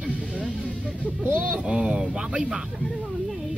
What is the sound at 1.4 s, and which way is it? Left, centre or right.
Speech, right.